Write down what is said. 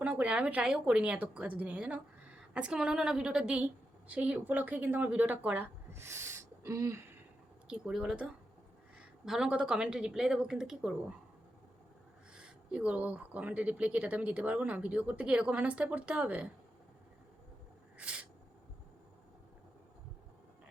করি, আর আমি ট্রাইও করিনি এতদিনে, জানো। আজকে মনে হলো না ভিডিওটা দিই, সেই উপলক্ষে কিন্তু আমার ভিডিওটা করা। কী করি বলো তো? ভাবলাম কত কমেন্টে রিপ্লাই দেবো, কিন্তু কী করবো কী করবো? কমেন্টে রিপ্লাই কি এটাতে আমি দিতে পারবো না? ভিডিও করতে গিয়ে এরকম হেনস্থায় পড়তে হবে।